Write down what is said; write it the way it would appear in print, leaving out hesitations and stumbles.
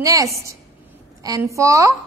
Nest. N for?